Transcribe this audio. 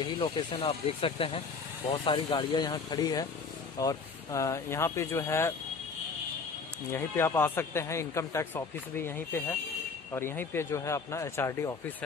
यही लोकेशन आप देख सकते हैं, बहुत सारी गाड़ियां यहाँ खड़ी है और यहाँ पे जो है यहीं पे आप आ सकते हैं। Income tax office भी यहीं पे है और यहीं पे जो है अपना HRD office है।